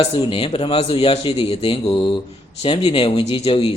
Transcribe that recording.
ဆုနှင့် ပထမဆုရရှိသည့်အသင်းကို ရှမ်းပြည်နယ်ဝန်ကြီးချုပ်၏